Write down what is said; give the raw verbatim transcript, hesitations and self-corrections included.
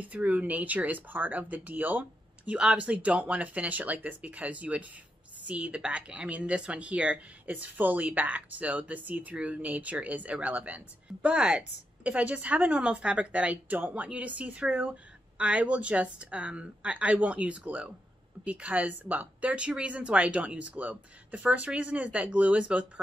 Through nature is part of the deal. You obviously don't want to finish it like this because you would see the backing. I mean, this one here is fully backed, so the see-through nature is irrelevant. But if I just have a normal fabric that I don't want you to see through, I will just, um, I, I won't use glue because, well, there are two reasons why I don't use glue. The first reason is that glue is both